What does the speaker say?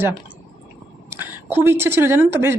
খুব ইচ্ছে ছিল জানেন তো, বেশ।